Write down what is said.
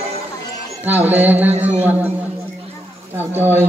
ທ້າວແດງ ນາງສວນ ທ້າວຈອຍ.